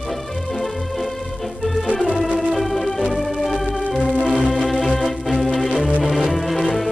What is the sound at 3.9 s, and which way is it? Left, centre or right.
Organ, left.